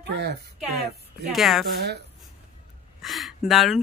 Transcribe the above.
कैफ। দারুণ।